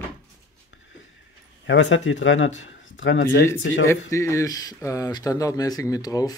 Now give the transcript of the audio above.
Ja, was hat die 300, 360? Die App, die ist standardmäßig mit drauf.